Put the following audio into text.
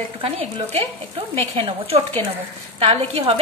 একটুখানি এগুলোকে একটু মেখে নেবো, চটকে নেবো, তাহলে কি হবে।